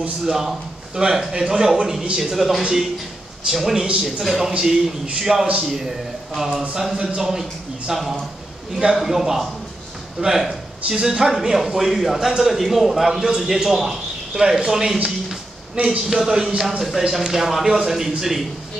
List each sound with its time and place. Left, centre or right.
0.2 s a man's voice: centre
15.0 s a sound: centre
16.1 s speech: centre